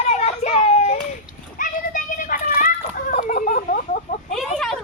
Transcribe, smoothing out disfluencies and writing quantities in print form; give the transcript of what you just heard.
যাচ্ছে।